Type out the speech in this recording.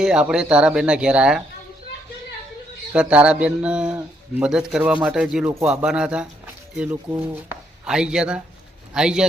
આપણે તારાબેનના ઘેર આવ્યા કે તારાબેનને મદદ કરવા માટે જે લોકો આવવાના હતા એ લોકો આવી ગયા હતા, આવી ગયા.